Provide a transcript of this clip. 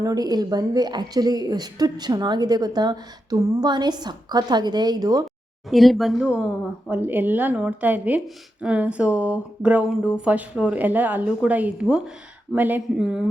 ನೋಡಿ, ಇಲ್ಲಿ ಬಂದ್ವಿ. ಆ್ಯಕ್ಚುಲಿ ಎಷ್ಟು ಚೆನ್ನಾಗಿದೆ ಗೊತ್ತಾ, ತುಂಬಾ ಸಖತ್ತಾಗಿದೆ ಇದು. ಇಲ್ಲಿ ಬಂದು ಎಲ್ಲ ನೋಡ್ತಾ ಇದ್ವಿ. So ground, first floor ಎಲ್ಲ ಅಲ್ಲೂ ಕೂಡ ಇದ್ವು. ಆಮೇಲೆ.